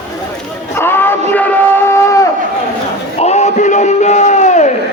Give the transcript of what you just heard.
আপনারা অবিলম্বে।